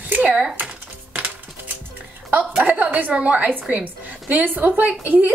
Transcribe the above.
Here. Oh, I thought these were more ice creams. These look like,